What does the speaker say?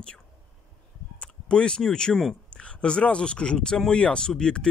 Поясню чому. Зразу скажу, це моя суб'єктивна.